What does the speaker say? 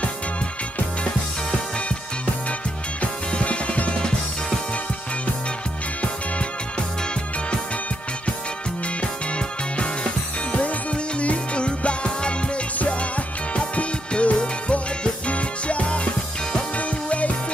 There's really urban nature, a people for the future, on the way to.